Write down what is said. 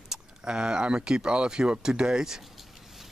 And I'm gonna keep all of you up to date.